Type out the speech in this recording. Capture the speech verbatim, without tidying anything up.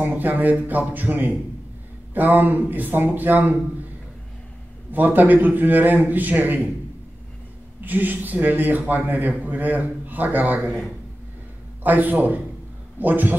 Իսլամության հետ կապ չունի կամ իսլամության վարդապետություններեն կշեղի։ Ճիշտ, սիրելի եղբայրներ եւ քույրեր, հակառակն է։ Այսօր ոչ։